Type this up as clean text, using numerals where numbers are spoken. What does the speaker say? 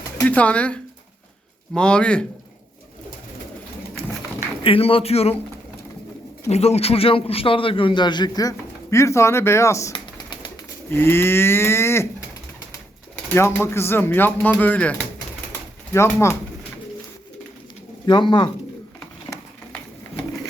Bir tane mavi. Elime atıyorum. Burada uçuracağım kuşlar da gönderecekti. Bir tane beyaz. İyi. Yapma kızım, yapma böyle. Yapma. Yapma.